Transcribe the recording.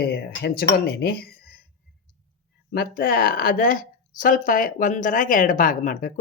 ಹೆಂಚ್ಕೊಂಡೇನಿ. ಮತ್ತು ಅದು ಸ್ವಲ್ಪ ಒಂದರಾಗ ಎರಡು ಭಾಗ ಮಾಡಬೇಕು.